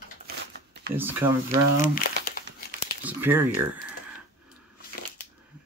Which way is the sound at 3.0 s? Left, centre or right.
Centre.